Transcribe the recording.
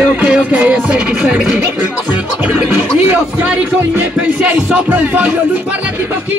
Ok, senti, senti. Io scarico i miei pensieri sopra un foglio, lui parla di bocchino.